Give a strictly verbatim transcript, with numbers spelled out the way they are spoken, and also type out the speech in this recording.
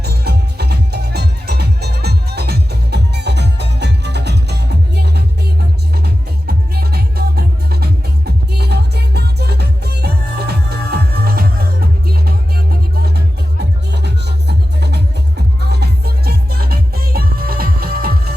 ఎల్లుండి వచ్చింది, రేపేమో గంటకుంది, ఈ రోజే తాజాగుందయ్యా. ఈ పూటే దిగిపోతుంది, ఈ నిమిషం సుఖపడుతుంది, ఆలస్యం చేస్తావెంతయ్యా.